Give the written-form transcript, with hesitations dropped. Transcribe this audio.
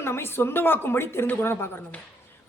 நம்மை சொந்தமாக்கும்படி தெரிந்து கொண்டார் பார்க்குறோம் நம்ம.